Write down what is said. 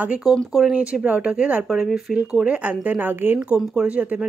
আগে কোম্ব করে নিয়েছি ব্রাউটাকে, তারপরে আমি ফিল করে and then again কোম্ব করেছি যাতে আমার।